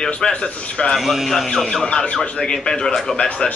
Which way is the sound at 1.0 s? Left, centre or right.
Centre.